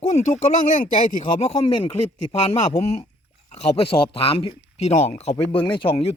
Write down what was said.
คุณทุกกำลังแรงใจที่เขามาคอมเมนต์คลิปที่ผ่านมา ผมเข้าไปสอบถามพี่น้อง เข้าไปเบิ่งในช่องยู